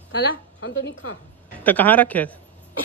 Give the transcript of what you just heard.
काला? हम तो नहीं खा। तो कहाँ रखे?